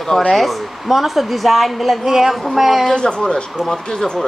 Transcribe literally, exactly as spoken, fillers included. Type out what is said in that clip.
Διαφορές. Μόνο στο design, δηλαδή έχουμε. Χρωματικές διαφορές. Χρωματικές διαφορές.